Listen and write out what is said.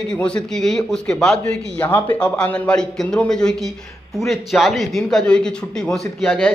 कि घोषित की गई है। उसके बाद जो है कि यहाँ पे अब आंगनबाड़ी केंद्रों में जो है कि पूरे 40 दिन का जो है कि छुट्टी घोषित किया गया है।